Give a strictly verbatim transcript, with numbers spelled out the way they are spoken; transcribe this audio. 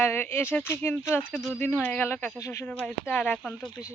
আর এসেছি কিন্তু আজকে দুদিন হয়ে গেল কাকা শ্বশুরের বাড়িতে, আর এখন তো পিসি।